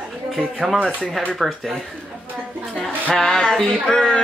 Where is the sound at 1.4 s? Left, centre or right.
Centre.